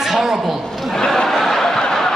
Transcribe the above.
Horrible.